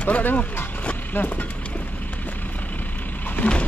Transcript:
Tolak demo. Nah.